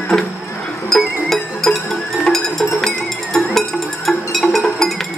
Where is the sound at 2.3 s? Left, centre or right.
Centre.